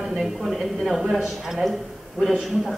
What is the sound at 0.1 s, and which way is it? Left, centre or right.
A woman's voice, centre.